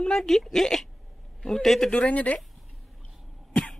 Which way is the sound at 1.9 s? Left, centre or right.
Left.